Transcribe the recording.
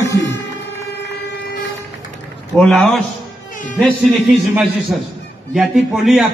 Όχι. Ο λαός δεν συνεχίζει μαζί σας, γιατί πολλοί.